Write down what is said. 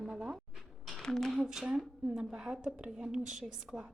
У нього вже набагато приємніший склад.